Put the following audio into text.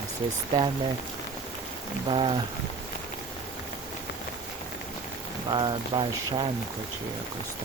Системи Башенко чи якось.